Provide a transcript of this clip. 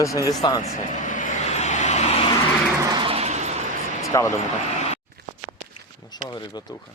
Дистанції. Цікава думка. Ну що ви, ребятуха?